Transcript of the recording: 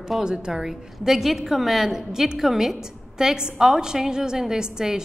Repository. The git command git commit takes all changes in the stage.